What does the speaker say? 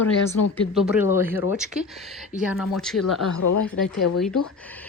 Я знов піддобрила огірочки, я намочила агролайф, дайте я вийду.